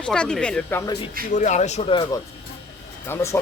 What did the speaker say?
দিবেন। এটা আমরা বিক্রি করি 250 টাকা গজ। আমরা সব।